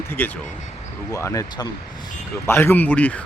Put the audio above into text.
태계죠. 그리고 안에 참 그 맑은 물이.